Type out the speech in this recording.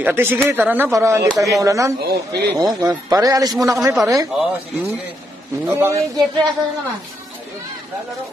Ate, sige, tara na para hindi tayo maulanan. Oo, sige. Oo, pare, alis muna kami, pare. Oo, sige, sige. Si Jeffrey, asa na naman?